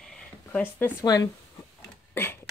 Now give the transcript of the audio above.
Of course, this one